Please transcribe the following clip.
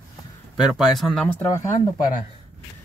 Pero para eso andamos trabajando, para.